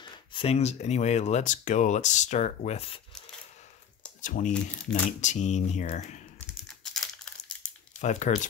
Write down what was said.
things. Anyway, let's go. Let's start with 2019 here. 5 cards.